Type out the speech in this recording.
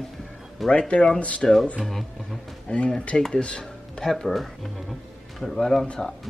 Right there on the stove. And you're going to take this pepper, put it right on top.